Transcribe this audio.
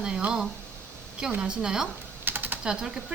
기억나시나요? 자, 저렇게.